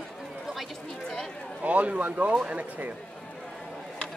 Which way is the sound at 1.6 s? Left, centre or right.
Right.